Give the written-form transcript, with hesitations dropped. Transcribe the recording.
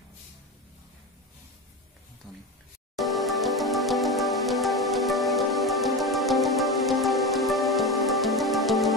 Tonton.